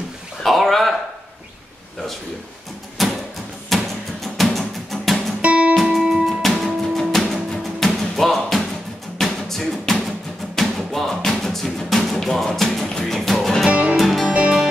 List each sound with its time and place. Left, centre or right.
0.4 s a sound: centre
3.0 s a sound: centre
3.7 s music: centre
5.4 s music: right
6.2 s music: centre
13.7 s music: right
13.9 s music: centre
14.3 s music: right